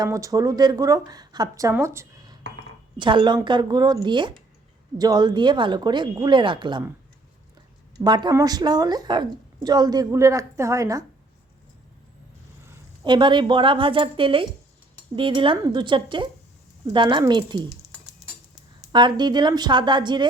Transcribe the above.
চামচ হলুদের গুঁড়ো, হাফ চামচ ঝাল লঙ্কার গুঁড়ো দিয়ে জল দিয়ে ভালো করে গুলে রাখলাম। বাটা মশলা হলে আর জল দিয়ে গুলে রাখতে হয় না। এবার এই বড়া ভাজার তেলেই দিয়ে দিলাম 2-4টে দানা মেথি, আর দিয়ে দিলাম সাদা জিরে।